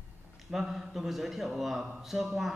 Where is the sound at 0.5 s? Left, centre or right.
Centre.